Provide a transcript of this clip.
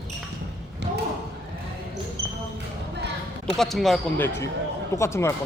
똑같은 거 할 건데 뒤 똑같은 거 할 건데.